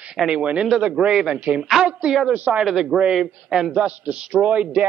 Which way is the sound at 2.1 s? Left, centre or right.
Right.